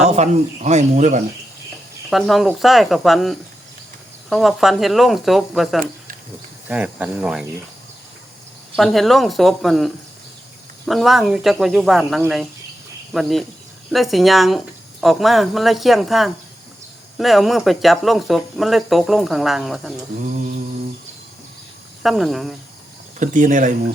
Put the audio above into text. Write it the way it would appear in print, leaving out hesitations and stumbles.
เอาฝันห้อยหมูด้วยบัดนี้ ฝันของลูกชายก็ฝัน เขาว่าฝันเห็นโลงศพว่าซั่น ใช่ฝันหน่อยอยู่ ฝันเห็นโลงศพมันว่างอยู่จักว่าอยู่บ้านหลังใดบัดนี้เลยสิย่างออกมามันเลยเคียงทางเลยเอามือไปจับโลงศพมันเลยตกลงข้างล่างว่าซั่นว่า อืม ซ้ำนั่นว่าแม่ เพิ่นตีในอะไรหมู